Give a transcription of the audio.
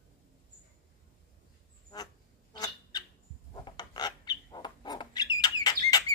(no speech)